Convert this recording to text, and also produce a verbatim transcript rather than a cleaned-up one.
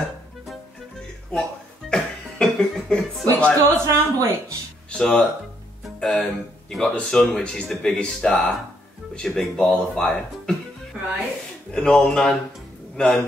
What? So like, Which goes round which? So, um, you got the sun, which is the biggest star, which is a big ball of fire. Right. And all nine, nine.